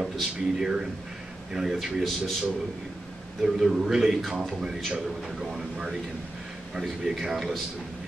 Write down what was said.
Up to speed here, and you know, you got 3 assists, so they really complement each other when they're going. And Marty can be a catalyst, and